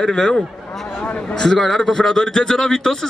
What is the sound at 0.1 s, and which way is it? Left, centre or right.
Speech, centre.